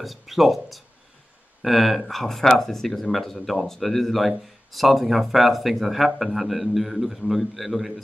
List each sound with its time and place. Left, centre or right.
0.0 s speech: centre